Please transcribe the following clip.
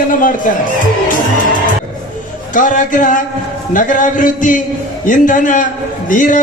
ಮಾಡ್ತೇನೆ. ಕಾರಾಗೃಹ, ನಗರಾಭಿವೃದ್ಧಿ, ಇಂಧನ, ನೀರಾವರಿ.